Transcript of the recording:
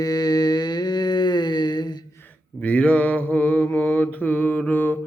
বিরহ মধুর।